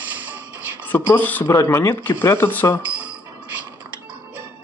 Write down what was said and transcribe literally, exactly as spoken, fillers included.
Все просто: собирать монетки, прятаться.